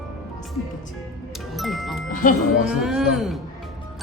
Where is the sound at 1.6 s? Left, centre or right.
Centre.